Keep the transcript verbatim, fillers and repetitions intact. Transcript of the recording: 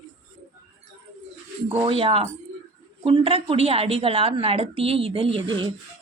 கோயா. குன்றக்குடி அடிகளார் நடத்திய இதழ் எது?